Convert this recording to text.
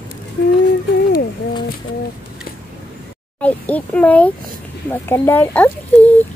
I eat my makanan Abi.